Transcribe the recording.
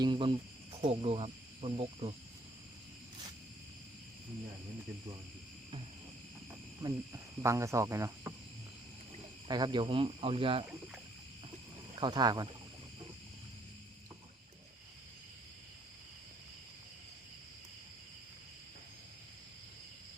ยิงบนโคกดูครับ บนบกดู มันใหญ่ไม่เต็มตัวจริง มันบังกระสอบเลยเนาะ ไปครับเดี๋ยวผมเอาเรือ เข้าท่าก่อน